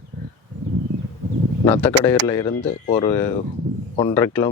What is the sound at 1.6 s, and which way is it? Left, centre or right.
Speech, centre.